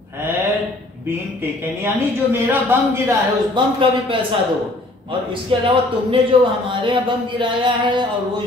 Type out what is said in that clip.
Had been taken, यानी जो मेरा बम गिरा है उस बम का भी पैसा दो, और इसके अलावा तुमने जो हमारे यहाँ बम गिराया है और वो।